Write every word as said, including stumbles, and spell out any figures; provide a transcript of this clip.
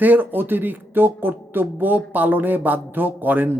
অতিরিক্ত কর্তব্য পালনে বাধ্য করেন।